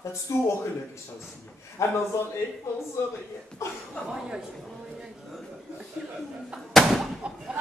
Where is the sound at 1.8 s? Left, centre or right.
Left.